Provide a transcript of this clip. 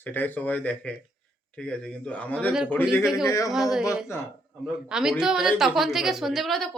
সেটাই সবাই দেখে, ঠিক আছে। কিন্তু আমাদের ঘড়ি দেখে দেখে অভ্যাস হয়ে গেছে। না, আমরা আমি তো মানে তখন থেকে সন্ধ্যেবেলা তো।